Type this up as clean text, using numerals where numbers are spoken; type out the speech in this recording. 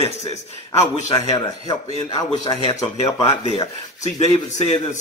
Messes. I wish I had a help in. I wish I had some help out there. See, David said in